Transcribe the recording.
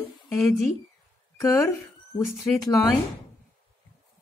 ادي curve و straight line.